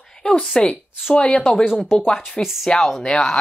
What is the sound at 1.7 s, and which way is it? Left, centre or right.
Speech, centre.